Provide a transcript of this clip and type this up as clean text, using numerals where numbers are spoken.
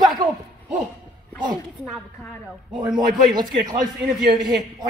Back off! Oh, I think it's an avocado. Oh, it might be. Let's get a close interview over here.